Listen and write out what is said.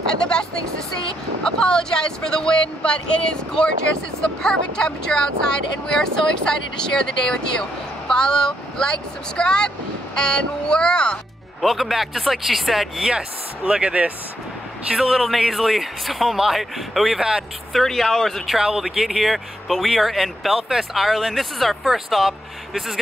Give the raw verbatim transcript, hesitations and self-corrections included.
And the best things to see. Apologize for the wind, but it is gorgeous. It's the perfect temperature outside, and we are so excited to share the day with you. Follow, like, subscribe, and we're off. Welcome back. Just like she said, yes, look at this. She's a little nasally, so am I. We've had thirty hours of travel to get here, but we are in Belfast, Ireland. This is our first stop. This is